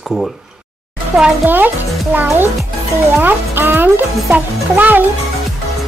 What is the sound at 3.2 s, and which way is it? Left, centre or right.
A child's voice, right.